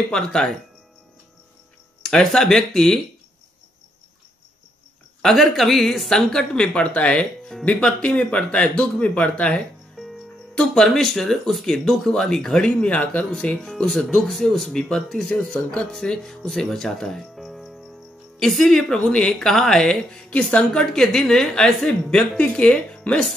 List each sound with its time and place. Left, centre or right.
0.1 s speech: centre
2.0 s speech: centre
5.2 s a woman's voice: centre
6.0 s a man's voice: centre; by 9.3 s left
9.9 s music: centre
10.5 s speech: centre
12.8 s speech: left; by 15.2 s centre
15.2 s speech: left
15.9 s speech: centre
17.4 s cricket: centre
18.4 s speech: centre
20.2 s speech: left